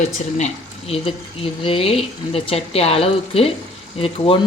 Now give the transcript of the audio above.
வச்சுருந்தேன். இது இந்த சட்டி அளவுக்கு இதுக்கு.